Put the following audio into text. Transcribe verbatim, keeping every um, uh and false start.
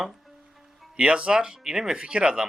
Yazar, ilim ve fikir adamı.